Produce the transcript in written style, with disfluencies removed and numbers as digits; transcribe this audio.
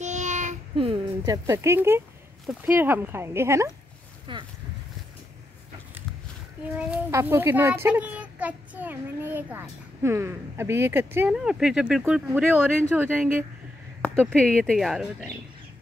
जब पकेंगे तो फिर हम खाएंगे, है ना? हाँ। आपको किन्नू अच्छे लगते? ये कच्चे हैं, मैंने ये कहा था। अभी ये कच्चे हैं ना, और फिर जब बिल्कुल पूरे ऑरेंज हो जाएंगे तो फिर ये तैयार हो जाएंगे।